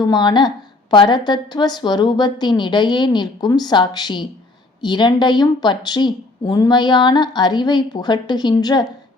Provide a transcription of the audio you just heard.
மான பரதத்துவ ஸ்வரூபத்தினிடையே நிற்கும் சாக்ஷி. இரண்டையும் பற்றி உண்மையான அறிவைப் புகட்டுகின்ற.